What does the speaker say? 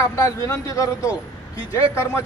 आपणास विनंती करतो की जे कर्मचारी.